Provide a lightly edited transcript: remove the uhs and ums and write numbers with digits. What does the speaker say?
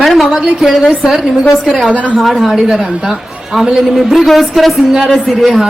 Madam, ಅವಾಗ್ಲೇ ಕೇಳಿದೆ sir, ನಿಮಗೋಸ್ಕರ ಯಾವ್ದಾನ ಹಾಡು ಹಾಡಿದಾರ ಅಂತ. ಆಮೇಲೆ ನಿಮ್ಮಿಬ್ರಿಗೋಸ್ಕರ ಸಿಂಗಾರ ಸಿರಿ.